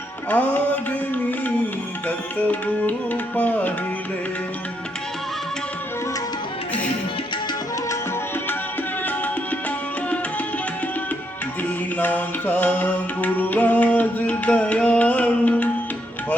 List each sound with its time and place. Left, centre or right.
0.3 s music: left
11.9 s music: left